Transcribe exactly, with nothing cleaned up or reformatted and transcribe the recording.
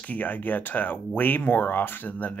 I get uh, way more often than